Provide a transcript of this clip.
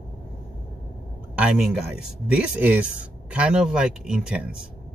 I mean, guys, this is kind of like intense.